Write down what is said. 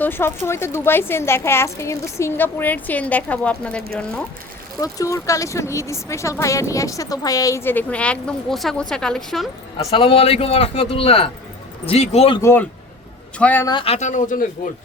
তো সবসময় তো দুবাই চেন দেখায়, আজকে কিন্তু সিঙ্গাপুরের চেন দেখাবো আপনাদের জন্য। প্রচুর কালেকশন ঈদ স্পেশাল ভাইয়া নিয়ে আসছে। তো ভাইয়া এই যে দেখুন একদম গোছা গোছা কালেকশন। আসসালামু আলাইকুম ওয়া রাহমাতুল্লাহ। জি গোল্ড গোল্ড 6 আনা 8 আনা ওজনের গোল্ড।